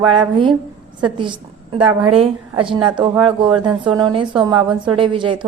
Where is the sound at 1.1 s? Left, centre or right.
Centre.